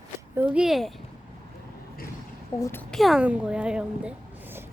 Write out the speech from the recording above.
여기에 어떻게 하는 거야, 여러분들?